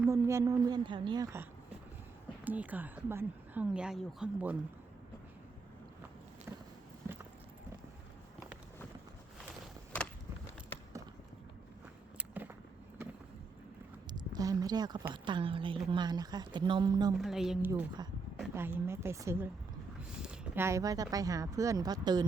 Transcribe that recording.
วนเวียนวนเวียนแถวเนี้ยค่ะ นี่ค่ะบ้านห้องยายอยู่ข้างบน ยายไม่ได้เอากระเป๋าตังค์อะไรลงมานะคะ แต่นมอะไรยังอยู่ค่ะ ยายยังไม่ไปซื้อเลย ยายว่าจะไปหาเพื่อนพอตื่น